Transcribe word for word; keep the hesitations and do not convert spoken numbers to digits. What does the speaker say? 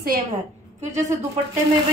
Same है। फिर जैसे दुपट्टे में।